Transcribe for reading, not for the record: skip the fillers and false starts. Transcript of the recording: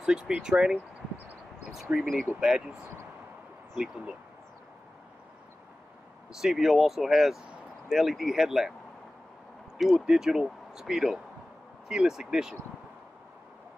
6-speed tranny and Screaming Eagle badges to complete the look. The CVO also has an LED headlamp, dual digital speedo, keyless ignition.